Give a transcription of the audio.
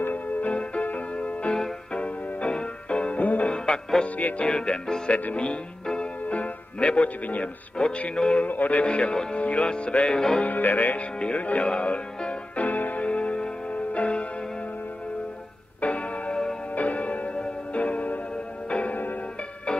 Bůh pak posvětil den sedmý, neboť v něm spočinul ode všeho díla svého, kteréž byl dělal.